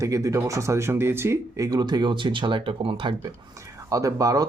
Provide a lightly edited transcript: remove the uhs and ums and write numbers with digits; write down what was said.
থেকে দুইটা প্রশ্ন সাজেশন দিয়েছি, এগুলো থেকে হচ্ছে ইনশাল্লাহ একটা কমন থাকবে। অতএব 12,